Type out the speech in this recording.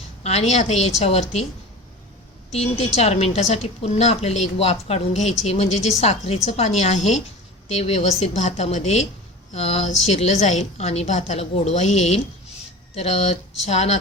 आणि आता याच्यावरती 3 ते 4 मिनटासाठी पुन्हा आपल्याला एक वाफ काढून घ्यायची, म्हणजे जे साखरेचं पाणी आहे ते व्यवस्थित भातामध्ये शिरलं जाईल आणि भाताला गोडवाही येईल. तर छान.